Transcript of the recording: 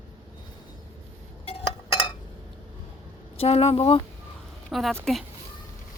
자, 일로 와, 먹어. 이거 놔둘게.